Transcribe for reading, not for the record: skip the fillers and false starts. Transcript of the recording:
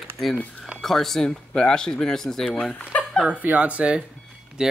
And Carson, but Ashley's been here since day one. Her fiance,